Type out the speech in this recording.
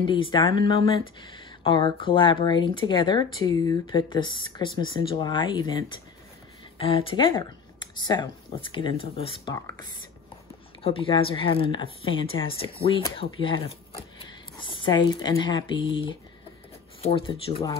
Mindy's Diamond Moment are collaborating together to put this Christmas in July event together. So let's get into this box. Hope you guys are having a fantastic week. Hope you had a safe and happy 4th of July.